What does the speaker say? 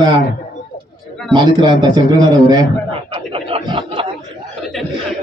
ಮಾಲೀಕರಾದಂಥ ಶಂಕರಣ್ಣರವರೇ.